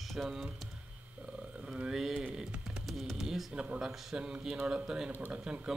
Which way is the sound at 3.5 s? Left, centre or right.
Centre.